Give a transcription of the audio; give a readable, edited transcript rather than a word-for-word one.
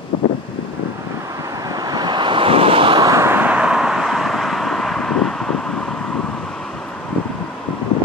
(no speech)